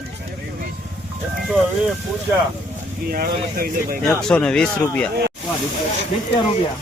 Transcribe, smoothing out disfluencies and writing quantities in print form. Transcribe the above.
120 પૂજા. 120 રૂપિયા. 70 રૂપિયા.